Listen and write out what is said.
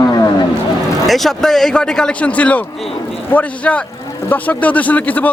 এই সপ্তাহে এই কয়টি কালেকশন ছিল। পরিশেষে দর্শকদের উদ্দেশ্যে কিছু।